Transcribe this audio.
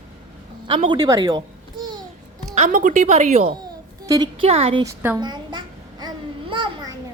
അമ്മക്കുട്ടി പറയോ? അമ്മക്കുട്ടി പറയോ? ശരിക്കും ആരെ ഇഷ്ടം?